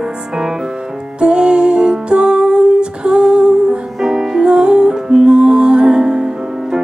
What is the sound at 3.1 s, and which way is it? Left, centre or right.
Humming, centre.